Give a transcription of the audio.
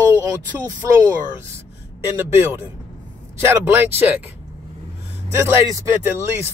On 2 floors in the building. She had a blank check. This lady spent at least